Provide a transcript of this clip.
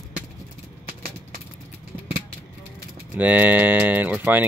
Then we're finding